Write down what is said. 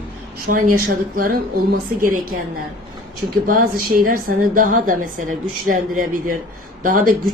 Şu an yaşadıkların olması gerekenler. Çünkü bazı şeyler seni daha da mesela güçlendirebilir. Daha da güç.